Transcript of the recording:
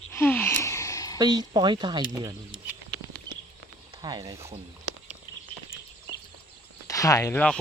ตีปล่อยถ่ายเหยื่อนี่ ถ่ายอะไรคน ถ่ายลอก